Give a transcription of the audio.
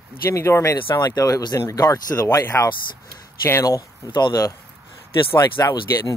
Jimmy Dore made it sound like, though, it was in regards to the White House channel with all the dislikes that was getting.